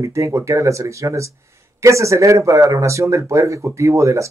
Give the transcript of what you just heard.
En cualquiera de las elecciones que se celebren para la renovación del Poder Ejecutivo de las